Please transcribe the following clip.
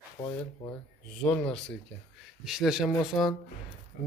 Qoyil, qoyil. Zo'r narsa ekan. Ishlash ham oson.